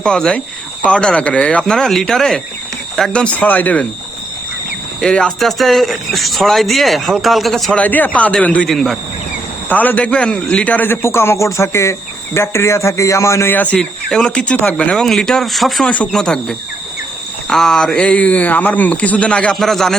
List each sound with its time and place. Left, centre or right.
0.0 s speech: centre
1.6 s speech: centre; by 3.8 s left
4.9 s speech: centre
7.7 s speech: left
8.6 s speech: centre
9.6 s speech: left
10.9 s speech: left
13.5 s speech: left
13.7 s speech: centre
19.5 s speech: centre